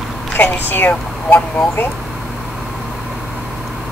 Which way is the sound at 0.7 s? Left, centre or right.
Left.